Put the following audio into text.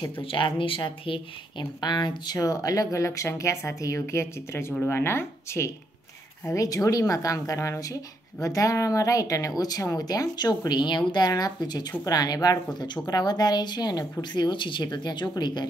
છે તો ચારની સાથે, એમ 5, 6 અલગ અલગ સંખ્યા સાથે યોગ્ય ચિત્ર જોડવાના છે. હવે જોડીમાં કામ કરવાનું છે. વધારામાં રાઈટ અને ઓછામાં ત્યાં ચોકડી. અહીંયા ઉદાહરણ આપ્યું છે છોકરા અને બાળકો, તો છોકરા વધારે છે અને ખુરશી ઓછી છે તો ત્યાં ચોકડી કરી.